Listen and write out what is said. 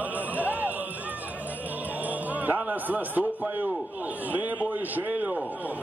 Danas nastupaju Nebo i Željo.